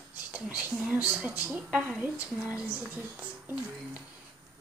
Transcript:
Ziet er misschien heel stretchy uit, maar er zit iets in.